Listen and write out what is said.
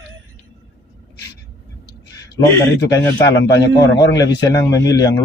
Longgar itu kayaknya jalan banyak orang. Orang lebih senang memilih yang